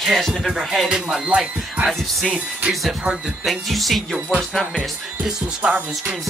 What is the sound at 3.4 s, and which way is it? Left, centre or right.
Speech, centre.